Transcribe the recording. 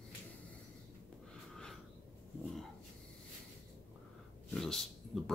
There's the